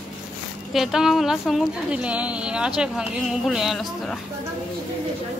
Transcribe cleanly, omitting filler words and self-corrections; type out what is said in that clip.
དེ་ད་ང་ལ་ས་སྔོན་པོ་དེ་ལེན་ཡིན། ཨ་ཅག་གང་གི་སྔོན་པོ་ལེན་ལ་སོ་ར།